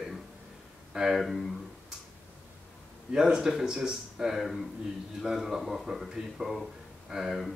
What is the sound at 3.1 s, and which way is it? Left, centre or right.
Speech, centre.